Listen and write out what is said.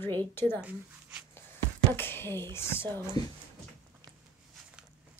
Read to them. Okay, so.